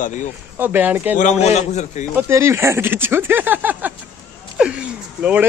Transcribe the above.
ओ बहन के पूरा मोहल्ला खुश रखेगी। ओ तेरी बहन की चूतिया लोड़े।